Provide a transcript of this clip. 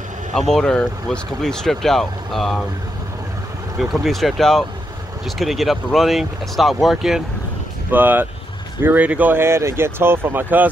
Our motor was completely stripped out. We were completely stripped out. Just couldn't get up and running. It stopped working. But we were ready to go ahead and get towed from my cousin.